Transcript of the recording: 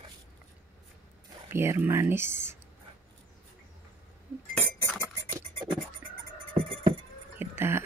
Biar manis. Kita